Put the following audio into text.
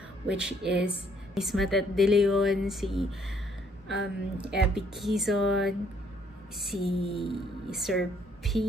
Which is Miss Matet De Leon, si Epy Quizon, si Sir P.